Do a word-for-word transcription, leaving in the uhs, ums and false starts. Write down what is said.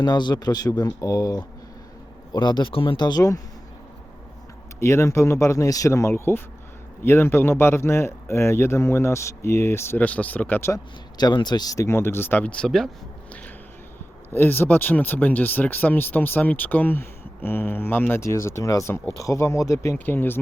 Młynarze, prosiłbym o, o radę w komentarzu. Jeden pełnobarwny jest siedem maluchów. Jeden pełnobarwny, jeden młynarz i reszta srokacze. Chciałbym coś z tych młodych zostawić sobie. Zobaczymy, co będzie z Rexami, z tą samiczką. Mam nadzieję, że tym razem odchowa młode pięknie, nie